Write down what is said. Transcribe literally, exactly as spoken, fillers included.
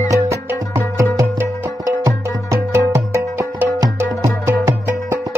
(no speech)